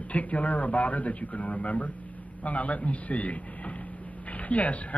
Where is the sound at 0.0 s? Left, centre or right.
Left.